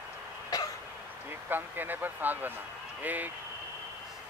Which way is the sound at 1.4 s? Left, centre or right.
Right.